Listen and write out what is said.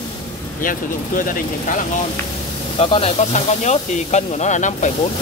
Anh em sử dụng cưa gia đình thì khá là ngon. Và con này có xăng có nhớt thì cân của nó là 5,4.